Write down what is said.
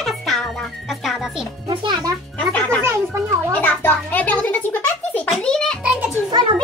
Cascada, cascata, sì. Cascata? Cascata. Ma che cos'è in spagnolo? Esatto. E abbiamo 35 pezzi, 6 palline. 35. Sono